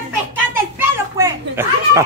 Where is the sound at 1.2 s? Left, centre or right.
Centre.